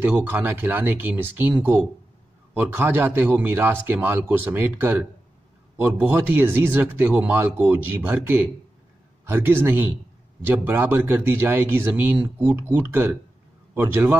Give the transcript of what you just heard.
हो खाना खिलाने की मिस्कीन को, और खा जाते हो मीरास के माल को समेट कर, और बहुत ही अजीज रखते हो माल को जी भर के। हरगिज नहीं, जब बराबर कर दी जाएगी ज़मीन कूट कूट कर और जलवा।